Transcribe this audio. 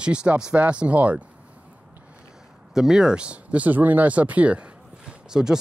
She stops fast and hard. The mirrors, this is really nice up here. So just